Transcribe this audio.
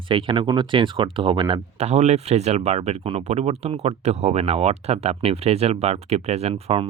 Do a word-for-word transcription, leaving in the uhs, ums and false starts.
এইখানে কোনো চেঞ্জ করতে হবে না। তাহলে ফ্রেজাল ভার্বের কোনো পরিবর্তন করতে হবে না। অর্থাৎ আপনি ফ্রেজাল ভার্বকে প্রেজেন্ট ফর্ম।